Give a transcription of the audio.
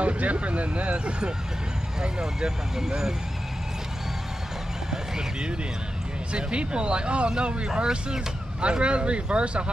No different than this. Ain't no different than this. That's the beauty in it. You ain't never See, people are like, oh, no reverses. I'd rather reverse 100.